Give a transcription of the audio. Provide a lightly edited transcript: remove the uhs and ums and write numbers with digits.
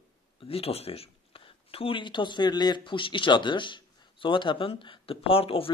Lithosphere. Two lithosphere layers push each other. So what happened? The part of